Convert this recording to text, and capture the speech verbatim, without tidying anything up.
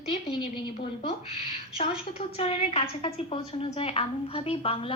ভেঙে ভেঙে বলবো। সংস্কৃত উচ্চারণের কাছাকাছি পৌঁছানো যায় এমনভাবেই বাংলা।